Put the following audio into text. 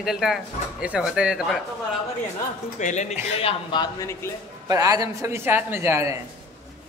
निकलता, ऐसा होता रहता। पर तो बराबर ही है ना, तू पहले निकले या हम बाद में निकले। पर आज हम सभी साथ में जा रहे हैं।